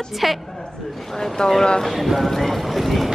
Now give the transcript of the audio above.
車，我哋到啦。